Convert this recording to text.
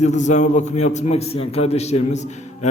Yıldızname bakımı yaptırmak isteyen kardeşlerimiz